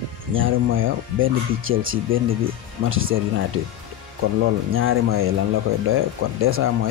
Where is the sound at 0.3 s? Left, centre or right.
Right.